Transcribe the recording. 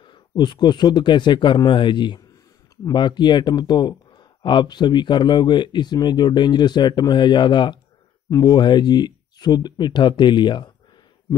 उसको शुद्ध कैसे करना है जी। बाकी आइटम तो आप सभी कर लोगे, इसमें जो डेंजरस आइटम है ज़्यादा वो है जी शुद्ध मीठा तेलिया।